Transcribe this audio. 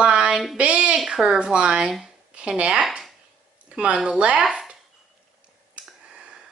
Line, big curved line, connect. Come on the left.